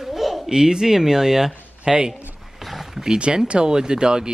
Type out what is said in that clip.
Easy, Amelia. Hey, be gentle with the doggy.